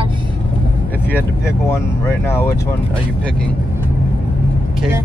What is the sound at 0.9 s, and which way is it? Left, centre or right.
Vehicle, centre.